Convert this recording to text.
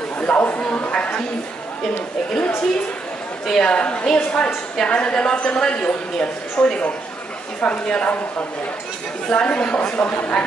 Laufen aktiv im Agility. Der, nee, ist falsch, der eine, der läuft im Rallye Obedience. Entschuldigung, die Familie hat auch ein paar mehr. Die kleine Maus läuft.